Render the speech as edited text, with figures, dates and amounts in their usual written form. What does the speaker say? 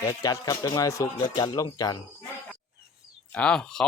เดี๋ยวจัดครับจังไรสุกเดี๋ยวจัดลงจาน เอาเขา